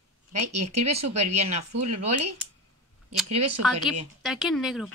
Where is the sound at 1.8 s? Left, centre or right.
Right.